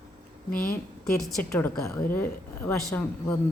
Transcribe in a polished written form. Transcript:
മീൻ തിരിച്ചിട്ട് കൊടുക്കുക. ഒരു വശം വെന്തു.